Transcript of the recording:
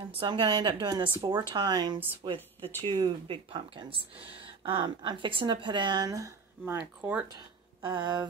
So I'm going to end up doing this 4 times with the 2 big pumpkins. I'm fixing to put in my quart of